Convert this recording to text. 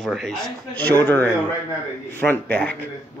Over his shoulder and front back.